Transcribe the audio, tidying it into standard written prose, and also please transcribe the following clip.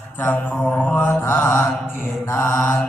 ca kho dakkhiṇā